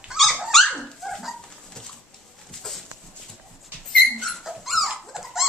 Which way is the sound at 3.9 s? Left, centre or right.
Centre.